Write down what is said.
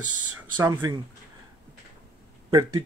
Something particular.